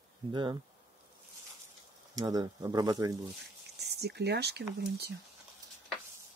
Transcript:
Да. Надо обрабатывать будет. Какие-то стекляшки в грунте.